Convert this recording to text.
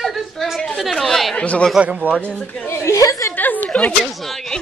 Put that away. Does it look like I'm vlogging? Yes, it does look like you're vlogging.